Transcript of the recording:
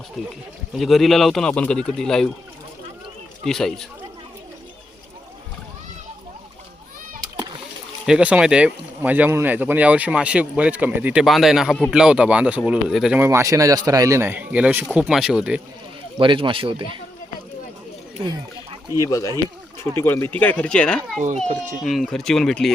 मस्त की म्हणजे गरीला लावतो ना आपण कधी कधी लाईव्ह, ती साईज. हे कसं माहिती आहे, मजा म्हणून यायचं, पण यावर्षी मासे बरेच कमी आहेत. इथे बांध आहे ना, हा फुटला होता बांध असं बोलत होते, त्याच्यामुळे मासे ना जास्त राहिले नाही. गेल्या वर्षी खूप मासे होते, बरेच मासे होते. ही बघा, ही छोटी कोळंबी, ती काय खर्ची आहे ना? हो, खर्ची. खर्ची पण भेटली.